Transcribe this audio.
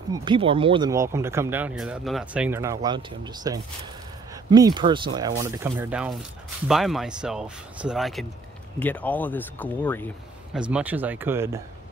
People are more than welcome to come down here. I'm not saying they're not allowed to. I'm just saying, me personally, I wanted to come here down by myself so that I could get all of this glory as much as I could.